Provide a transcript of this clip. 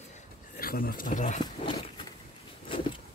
এখন আপনারা।